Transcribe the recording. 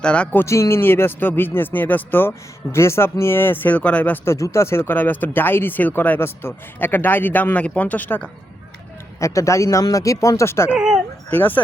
তারা কোচিং নিয়ে ব্যস্ত, বিজনেস নিয়ে ব্যস্ত, ড্রেস আপ নিয়ে সেল করায় ব্যস্ত, জুতা সেল করায় ব্যস্ত, ডায়েরি সেল করায় ব্যস্ত। একটা ডায়েরির দাম নাকি 50 টাকা, একটা ডায়েরির নাম নাকি 50 টাকা, ঠিক আছে?